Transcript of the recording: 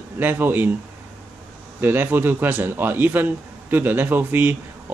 level in the level 2 question, or even do the level 3.